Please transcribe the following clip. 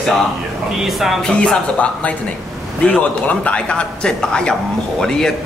架 P 38 P-38 Lightning 呢個我諗大家即係打任何呢一